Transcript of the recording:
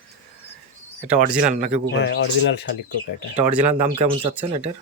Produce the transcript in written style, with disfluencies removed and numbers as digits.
এটা অরিজিনাল নাকি কোকা? হ্যাঁ, অরিজিনাল শালিক কোকা এটা। এটা অরিজিনাল দাম কেমন চাচ্ছেন এটার?